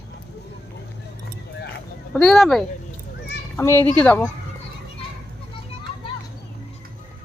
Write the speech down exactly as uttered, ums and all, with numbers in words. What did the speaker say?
ওদিকে যাবে, আমি এইদিকে যাবো।